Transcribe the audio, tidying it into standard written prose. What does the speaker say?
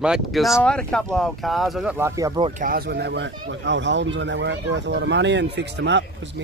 Mate? No, I had a couple of old cars. I got lucky. I brought cars when they weren't, like old Holdens when they weren't worth a lot of money, and fixed them up. Because my